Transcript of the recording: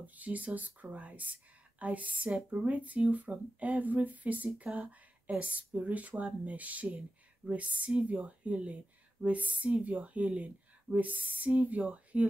Jesus Christ, I separate you from every physical and spiritual machine. Receive your healing. Receive your healing. Receive your healing.